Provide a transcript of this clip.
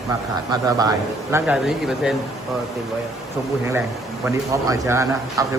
มาขาดมาสบาย ร่างกายตอนนี้กี่เปอร์เซ็นต์ ก็เต็มร้อยครับ สมบูรณ์แข็งแรง วันนี้พร้อมเอาชนะนะเอาเข็ม